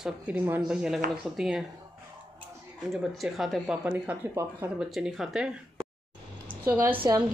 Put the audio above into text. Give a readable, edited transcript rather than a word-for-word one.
सबकी डिमांड भाई अलग अलग होती हैं। जो बच्चे खाते हैं पापा नहीं खाते, पापा खाते बच्चे नहीं खाते। सो गाइस शाम।